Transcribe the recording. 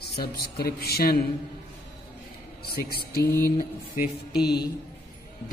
Subscription 1650।